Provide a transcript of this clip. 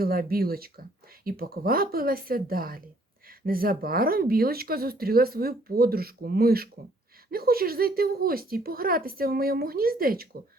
Білочка і поквапилася далі. Незабаром білочка зустріла свою подружку, мишку. Не хочеш зайти в гості й погратися в моєму гніздечку?